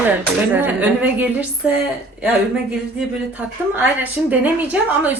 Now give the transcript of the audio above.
Önüme gelirse ya önüme gelir diye böyle taktım. Aynen, şimdi denemeyeceğim ama.